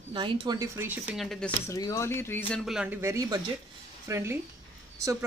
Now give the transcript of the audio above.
920 free shipping అంటే this is really reasonable అండి, very budget friendly. So.